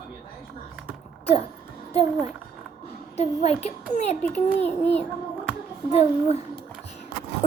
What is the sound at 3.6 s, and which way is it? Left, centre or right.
Speech, left.